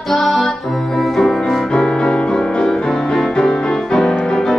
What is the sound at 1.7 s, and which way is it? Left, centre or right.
Music, centre.